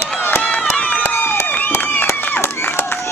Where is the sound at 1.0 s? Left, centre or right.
Left.